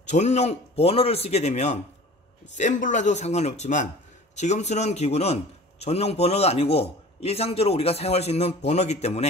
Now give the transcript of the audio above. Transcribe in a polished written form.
전용 버너를 쓰게 되면 센 불 놔도 상관없지만 지금 쓰는 기구는 전용 버너가 아니고 일상적으로 우리가 사용할 수 있는 버너이기 때문에.